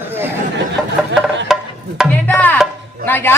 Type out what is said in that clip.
ஏண்டா நான்?